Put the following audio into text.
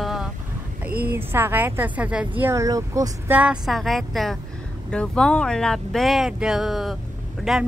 Il s'arrête, c'est-à-dire le Costa s'arrête devant la baie de.